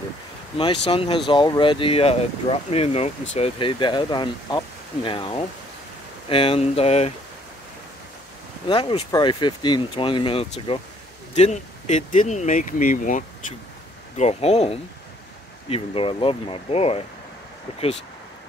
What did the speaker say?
My son has already dropped me a note and said, "Hey, Dad, I'm up now." And that was probably 15, 20 minutes ago. It didn't make me want to go home, even though I love my boy, because